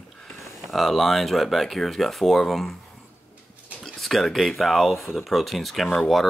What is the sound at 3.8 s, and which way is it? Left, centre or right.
Speech, centre.